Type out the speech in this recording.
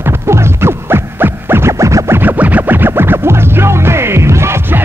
What's your name?